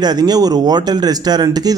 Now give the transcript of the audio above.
ஒரு ஹோட்டல் ரெஸ்டாரண்ட்டுக்கு.